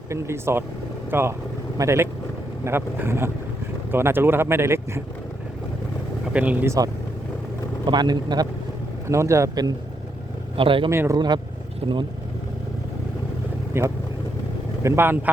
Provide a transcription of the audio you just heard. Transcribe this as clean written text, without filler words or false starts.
เป็นรีสอร์ทก็ไม่ได้เล็กนะครับ ก็น่าจะรู้นะครับไม่ได้เล็ก ก็เป็นรีสอร์ท ประมาณนึงนะครับ อันโน้นจะเป็น อะไรก็ไม่รู้นะครับที่ตรงโน้น นี่ครับ เป็นบ้านพัก